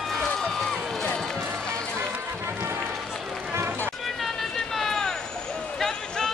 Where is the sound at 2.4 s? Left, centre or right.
Right.